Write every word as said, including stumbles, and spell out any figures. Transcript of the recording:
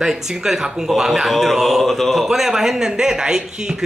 나 지금까지 갖고 온 거 마음에 안 더, 더, 들어. 더, 더. 더 꺼내봐 했는데 나이키 그